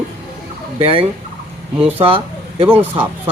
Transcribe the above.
ব্যাঙ, মশা এবং সাপ।